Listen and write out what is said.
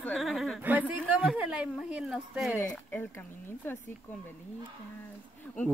Pues sí, ¿cómo se la imagina usted? Mire, el caminito así con velitas, un